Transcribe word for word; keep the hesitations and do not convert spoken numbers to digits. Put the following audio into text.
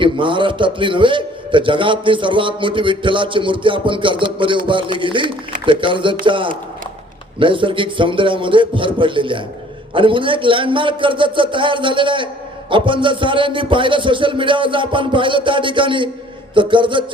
महाराष्ट्रातली नव्हे तर जगातली सर्वात मोठी विठ्ठलाची मूर्ती आपण कर्जतमध्ये उभारली गेली. ते कर्जतच्या नैसर्गिक सौंदर्यामध्ये भर पडलेली आहे आणि म्हणून एक लँडमार्क कर्जतचं तयार झालेलं आहे. आपण जर साऱ्यांनी पाहिलं, सोशल मीडियावर जर आपण पाहिलं त्या ठिकाणी, तर कर्जतच्या.